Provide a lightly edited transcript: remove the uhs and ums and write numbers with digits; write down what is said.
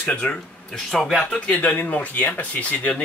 Dur. Je sauvegarde toutes les données de mon client parce que c'est ces données.